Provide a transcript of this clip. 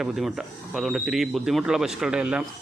ബുദ്ധിമുട്ടാണ്. അപ്പോൾ അതുകൊണ്ട് ഇത്തിരി ബുദ്ധിമുട്ടുള്ള പശുക്കളുടെ എല്ലാം.